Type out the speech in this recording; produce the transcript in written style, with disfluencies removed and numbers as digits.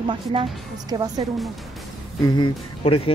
Imagina pues, que va a ser uno. Por ejemplo.